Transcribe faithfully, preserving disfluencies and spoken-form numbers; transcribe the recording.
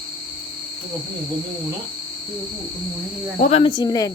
ก็หูบ่หมู่เนาะ คือหูกับหมูในเฮือน โอ้ไปมันสิแล่น